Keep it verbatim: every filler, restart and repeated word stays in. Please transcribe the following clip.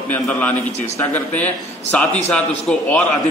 अपने अंदर लाने की चेष्टा करते हैं, साथ ही साथ उसको और अधिक।